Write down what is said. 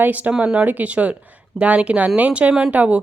ఇష్టం అన్నాడు కిషోర్. దానికి నన్నేం చేయమంటావు?